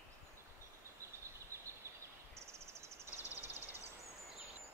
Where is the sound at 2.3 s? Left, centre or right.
Right.